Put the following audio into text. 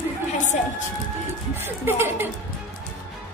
Hesed.